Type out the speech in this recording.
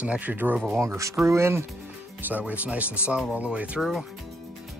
And actually drove a longer screw in, so that way it's nice and solid all the way through.